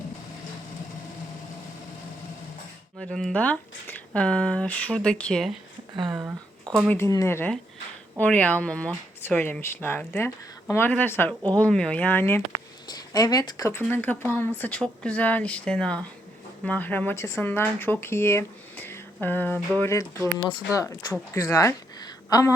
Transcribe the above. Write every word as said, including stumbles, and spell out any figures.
Bunların e, şuradaki e, komodinleri oraya almamı söylemişlerdi. Ama arkadaşlar olmuyor. Yani evet, kapının kapanması çok güzel. İşte na, mahrem açısından çok iyi. E, böyle durması da çok güzel. Ama